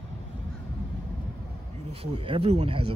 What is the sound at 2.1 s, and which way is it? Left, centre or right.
Speech, centre.